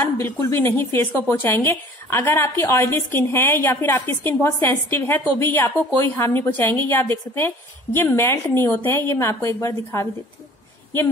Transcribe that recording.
बिल्कुल भी नहीं फेस को पहुंचाएंगे। अगर आपकी ऑयली स्किन है या फिर आपकी स्किन बहुत सेंसिटिव है तो भी ये आपको कोई हार्म नहीं पहुंचाएंगे। ये आप देख सकते हैं, ये मेल्ट नहीं होते हैं। ये मैं आपको एक बार दिखा भी देती हूँ। ये।